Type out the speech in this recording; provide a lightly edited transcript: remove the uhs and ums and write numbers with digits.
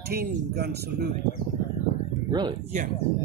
10-gun salute. Really? Yeah.